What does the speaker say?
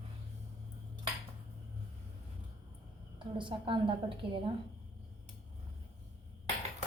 थोडासा कांदा कट केलेला.